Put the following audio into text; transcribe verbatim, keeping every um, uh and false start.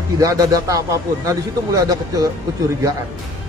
Tidak ada data apapun. Nah, di situ mulai ada kecurigaan.